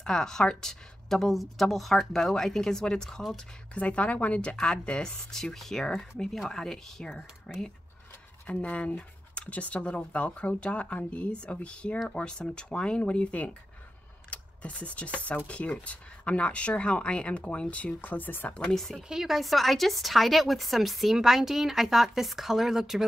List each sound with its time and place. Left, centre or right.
0.0 s a woman's voice: centre
3.7 s a woman's voice: left
8.5 s a woman's voice: left
18.5 s a woman's voice: centre
19.0 s a woman's voice: centre